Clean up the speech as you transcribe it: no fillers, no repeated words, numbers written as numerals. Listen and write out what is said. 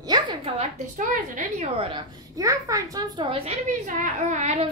You can collect the stars in any order. You might find some stars, enemies, or items.